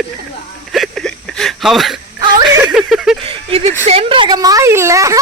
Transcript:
இது பெண் ரகமா இல்ல?